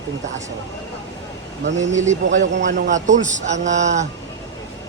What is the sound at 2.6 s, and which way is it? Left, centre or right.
A man's voice, right.